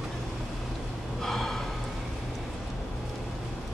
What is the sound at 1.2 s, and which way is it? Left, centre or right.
Gasp, centre.